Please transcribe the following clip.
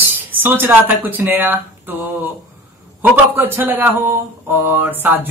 सोच रहा था कुछ नया, तो होप आपको अच्छा लगा हो और साथ।